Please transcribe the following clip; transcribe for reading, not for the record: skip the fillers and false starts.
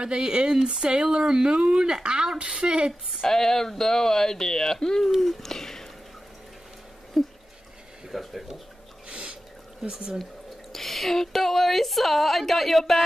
Are they in Sailor Moon outfits? I have no idea. Because pickles? This is one. Don't worry, Saw. I got your back.